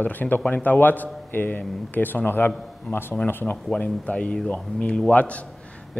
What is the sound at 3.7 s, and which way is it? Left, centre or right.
Speech, left.